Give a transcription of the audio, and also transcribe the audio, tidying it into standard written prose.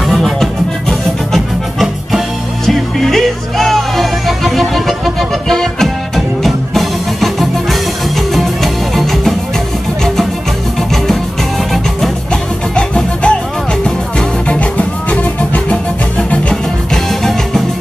¡Chipirisco!